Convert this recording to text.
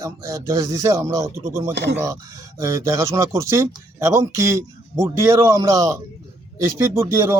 Address দিছে, আমরা অতটুকুর মধ্যে আমরা দেখাশোনা করছি এবং কি বুট দিয়েরও আমরা স্পিড বুট দিয়েরও।